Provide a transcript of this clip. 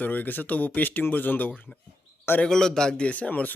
হয়ে গেছে, তবু পেস্টিং পর্যন্ত ওঠে না। আর এগুলো দাগ দিয়েছে আমার।